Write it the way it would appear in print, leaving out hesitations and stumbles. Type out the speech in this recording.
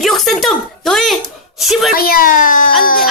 미역센터 너의 힘을 하야. 안 돼.